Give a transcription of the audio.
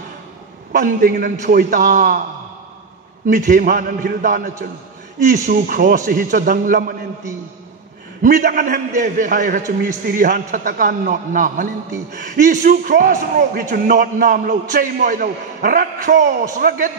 Pan dingin an ṭhuoi ta. Mi thiemhaiin an hril dana chun Isu cross hi chu a danglam a nih an ti. Midang an hemde ve hai kha chu mistiri han ṭha taka an nawt nam a nih an ti. Isu cross ruok hi chu nawt nam lo, cheimawi lo, rugged cross, rugged